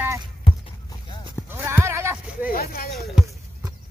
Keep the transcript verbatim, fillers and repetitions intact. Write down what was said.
राजा।